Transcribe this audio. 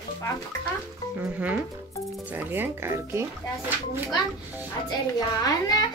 პაპკა. ძალიან კარგი. და ასეთი უკან აწერია ანა.